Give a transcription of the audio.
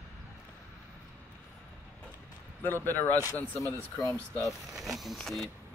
Little bit of rust on some of this chrome stuff, you can see.